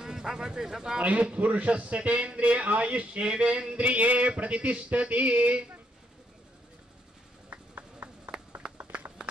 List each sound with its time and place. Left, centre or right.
0.0 s speech: centre
1.0 s a man's voice: right
7.4 s a sound: right